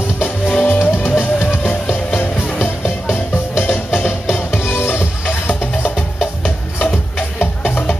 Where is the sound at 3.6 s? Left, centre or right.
Left.